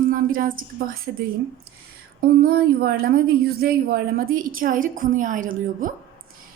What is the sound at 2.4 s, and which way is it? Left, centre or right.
A woman's voice, right.